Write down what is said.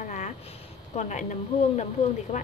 Lá. Còn lại nấm hương thì các bạn.